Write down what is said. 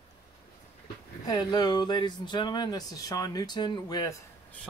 Hello, ladies and gentlemen. This is Sean Newton with